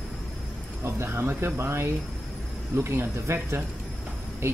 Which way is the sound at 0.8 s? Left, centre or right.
Right.